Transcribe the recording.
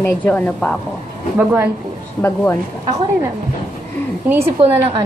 Medyo ano pa ako. Baguhan po. Baguhan pa. Ako rin naman. Iniisip ko na lang.